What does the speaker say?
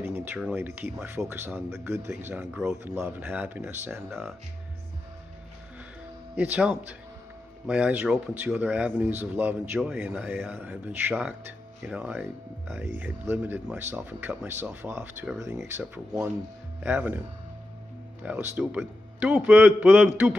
Internally to keep my focus on the good things, on growth and love and happiness, and it's helped. My eyes are open to other avenues of love and joy, and I have been shocked. You know, I had limited myself and cut myself off to everything except for one avenue. That was stupid. Stupid, but I'm stupid.